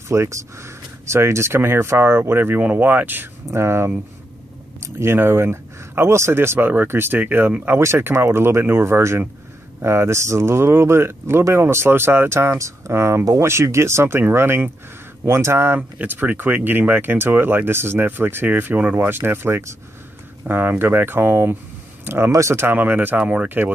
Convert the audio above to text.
Netflix. So you just come in here, fire up whatever you want to watch, you know. And I will say this about the Roku stick. I wish they'd come out with a little bit newer version. This is a little bit on the slow side at times, but once you get something running one time, it's pretty quick getting back into it. Like this is Netflix here. If you wanted to watch Netflix, go back home. Most of the time I'm in a Time Warner Cable.